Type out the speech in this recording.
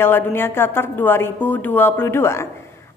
Piala Dunia Qatar 2022.